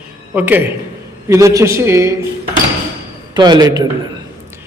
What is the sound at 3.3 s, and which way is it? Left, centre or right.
Speech, centre.